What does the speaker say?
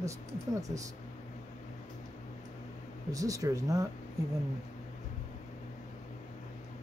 I feel like this resistor is not even.